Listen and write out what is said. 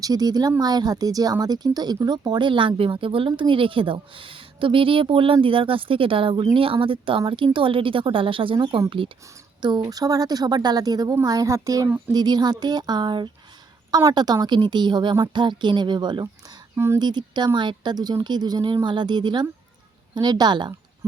দিয়ে দিলাম মায়ের হাতে, যে আমাদের কিন্তু এগুলো পরে লাগবে। মাকে বললাম তুমি রেখে দাও। তো বেরিয়ে পড়লাম দিদার কাছ থেকে ডালাগুলো নিয়ে। আমার কিন্তু অলরেডি দেখো ডালা সাজানো কমপ্লিট। তো সবার হাতে সবার ডালা দিয়ে দেবো, মায়ের হাতে, দিদির হাতে, আর আমারটা তো আমাকে নিতেই হবে, আমারটা আর কে নেবে বলো। দিদিরটা মায়েরটা দুজনকেই দুজনের মালা দিয়ে দিলাম, মানে ডালা।